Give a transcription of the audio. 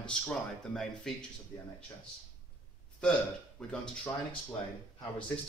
Describe the main features of the NHS. Third, we're going to try and explain how resistance